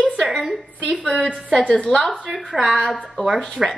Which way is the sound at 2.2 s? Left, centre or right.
Right.